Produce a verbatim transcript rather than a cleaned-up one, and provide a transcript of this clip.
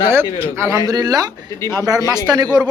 যাই হোক, আলহামদুলিল্লাহ আমরা আর মাস্তানি করবো।